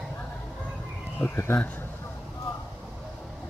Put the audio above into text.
Look at that.